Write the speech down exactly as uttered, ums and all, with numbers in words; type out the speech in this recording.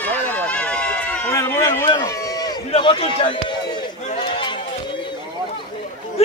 Moreno, Moreno, Moreno. Mira, botol.